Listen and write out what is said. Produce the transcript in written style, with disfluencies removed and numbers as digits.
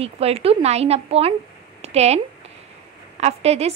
Equal to 9 upon 10. After this,